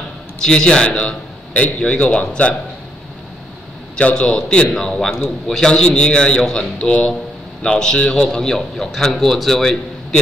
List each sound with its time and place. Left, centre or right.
0.4 s a man's voice: centre
3.9 s a man's voice: centre